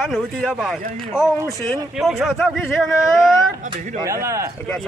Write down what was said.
咱有伫遐拜，王神王煞走去穿的。